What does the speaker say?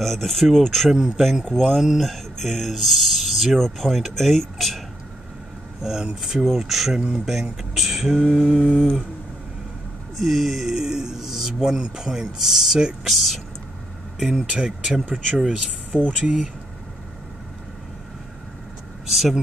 The fuel trim bank 1 is 0.8 and fuel trim bank 2 is 1.6. Intake temperature is 40.